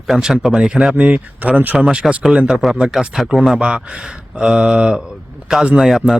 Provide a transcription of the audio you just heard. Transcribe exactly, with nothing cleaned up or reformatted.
Pension পাবেন। এখানে আপনি ধরেন ছয় মাস কাজ করলেন, তারপর আপনার কাজ থাকলো না বা কাজ নাই আপনার।